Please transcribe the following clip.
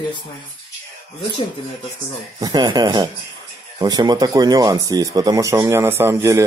Интересно. Зачем ты мне это сказал? В общем, вот такой нюанс есть, потому что у меня на самом деле.